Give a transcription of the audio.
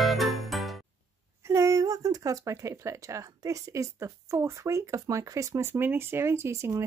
Hello, welcome to Cards by Kate Fletcher. This is the fourth week of my Christmas mini-series using the